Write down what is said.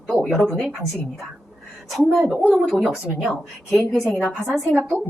또 여러분의 방식입니다. 정말 너무너무 돈이 없으면요, 개인회생이나 파산 생각도